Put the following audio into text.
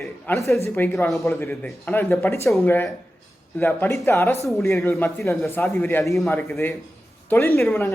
அனுசரித்து போய்க்கிறாங்க போல தெரியுது. ஆனால் இந்த படித்தவங்க, இந்த படித்த அரசு ஊழியர்கள் மத்தியில் அந்த சாதி வெறி அதிகமாக இருக்குது. தொழில் நிறுவனங்கள்.